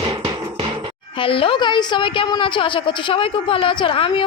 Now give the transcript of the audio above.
Hello guys, সবাই কেমন আছো? আশা করছি সবাই খুব ভালো আছো আর আমিও।